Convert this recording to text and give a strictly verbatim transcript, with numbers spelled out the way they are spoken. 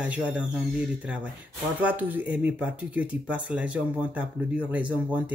La joie dans un lieu de travail. Pour toi, toujours aimer partout que tu passes, les gens vont t'applaudir, les gens vont te